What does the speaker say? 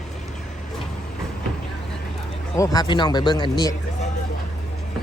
โอ้พาพี่น้องไปเบิ่งอันนี้